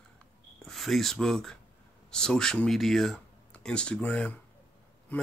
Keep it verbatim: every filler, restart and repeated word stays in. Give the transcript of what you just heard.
Facebook, social media, Instagram.